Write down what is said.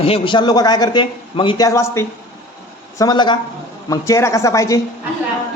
हे हुशार लोक काय करते मग? इतिहास वाचते, समजलं का? मग चेहरा कसा पाहिजे?